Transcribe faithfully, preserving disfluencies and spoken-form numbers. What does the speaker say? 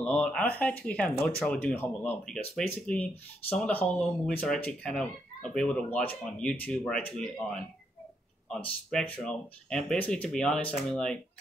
Alone, I actually have no trouble doing Home Alone because basically some of the Home Alone movies are actually kind of available to watch on YouTube or actually on on Spectrum. And basically, to be honest, I mean, like,